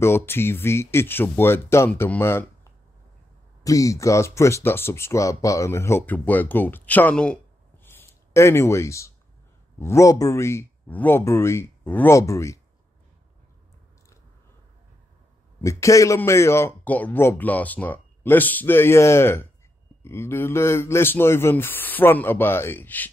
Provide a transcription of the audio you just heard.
Bell TV, it's your boy Dunderman. Please, guys, press that subscribe button and help your boy grow the channel. Anyways, robbery, robbery, robbery. Mikaela Mayer got robbed last night. Let's not even front about it.